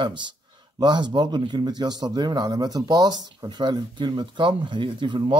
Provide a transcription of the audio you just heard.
أمس. لاحظ برضو إن كلمة yesterday من علامات ال past، فالفعل في كلمة come هيأتي في الماضي.